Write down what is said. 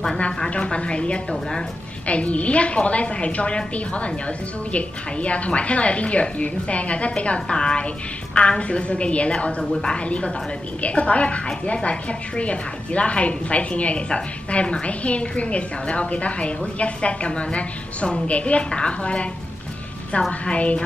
品啊、化妝品喺呢一度啦。而呢一個咧就係裝一啲可能有少少液體啊，同埋聽到有啲藥丸聲啊，即係比較大罌少少嘅嘢咧，我就會擺喺呢個袋裏邊嘅。個袋嘅牌子咧就係 Captree 嘅牌子啦，係唔使錢嘅其實，就係買 hand cream 嘅時候咧，我記得係好似一 set 咁樣咧送嘅，跟住一打開咧就係。